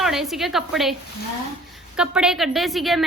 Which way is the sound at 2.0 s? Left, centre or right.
Centre.